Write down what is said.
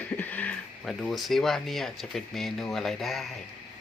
มาดูซิว่าเนี่ยจะเป็นเมนูอะไรได้